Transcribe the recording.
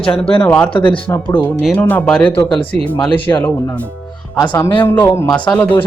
చనిపోయిన వార్త తెలిసినప్పుడు నేను నా భార్యతో కలిసి మలేషియాలో ఉన్నాను. ఆ సమయంలో మసాలా దోశ.